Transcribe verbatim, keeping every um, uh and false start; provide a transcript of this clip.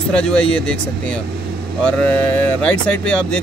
तरह जो है ये देख सकते हैं। और राइट साइड पे आप देख।